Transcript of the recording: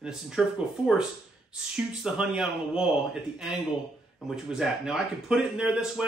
And the centrifugal force shoots the honey out on the wall at the angle in which it was at. Now I could put it in there this way.